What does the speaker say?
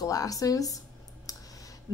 Glasses.